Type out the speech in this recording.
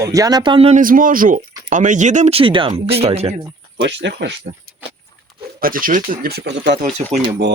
Я напевно не зможу. А ми їдемо чи йдемо, кстати? Хочете, як хочете. Катя, чуєте, ліпше протоптати оцю хуйню, бо.